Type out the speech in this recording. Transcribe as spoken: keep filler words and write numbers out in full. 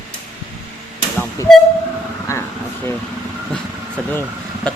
เดี๋ยวลองปิด อ่ะโอเค สะดุ้งประ